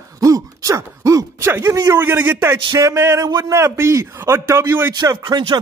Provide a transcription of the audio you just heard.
Lucha, Lucha. You knew you were going to get that chant, man. It would not be a WHF cringe.